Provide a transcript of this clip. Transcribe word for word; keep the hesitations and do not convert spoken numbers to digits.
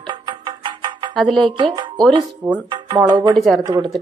അതിലേക്ക് ഒരു സ്പൂൺ മുളക് പൊടി ചേർത്ത് കൊടുത്തിട്ട്.